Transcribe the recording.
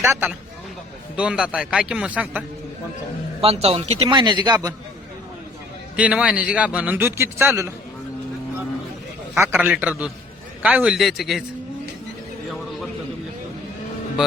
दाताला दोन दात आहे. काय किंमत सांगता? 55. किती महिन्याची गाभण? 3 महिन्याची गाभण. आणि दूध किती चालू? 11 लिटर दूध. काय होईल द्यायचं घ्यायचं?